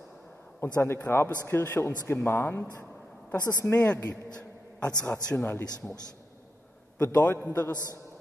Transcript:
und seine Grabeskirche uns gemahnt, dass es mehr gibt als Rationalismus, Bedeutenderes.